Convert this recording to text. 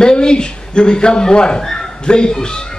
Marriage, you become one. Dveikus.